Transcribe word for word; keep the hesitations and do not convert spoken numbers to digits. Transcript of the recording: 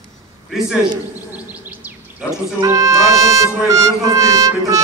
Prisežem da ću se u obnašanju svoje dužnosti pridržavati.